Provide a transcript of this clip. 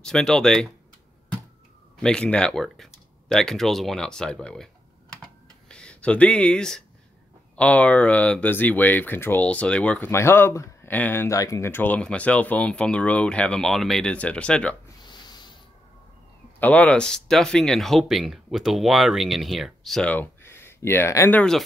Spent all day making that work. That controls the one outside, by the way. So these are the ZWave controls. So they work with my hub, and I can control them with my cell phone from the road, have them automated, etc., etc. A lot of stuffing and hoping with the wiring in here. So, yeah. And there was a